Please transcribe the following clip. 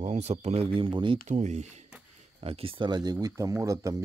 Vamos a poner bien bonito y aquí está la yeguita mora también.